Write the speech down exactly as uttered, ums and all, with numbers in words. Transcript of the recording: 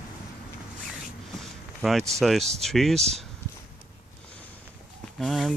Right size trees. And